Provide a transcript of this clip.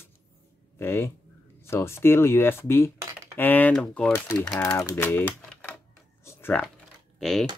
Okay, so still USB, and of course we have the strap. Okay.